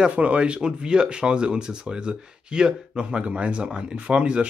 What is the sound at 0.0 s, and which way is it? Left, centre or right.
Speech, right.